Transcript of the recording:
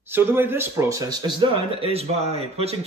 So the way this process is done is by putting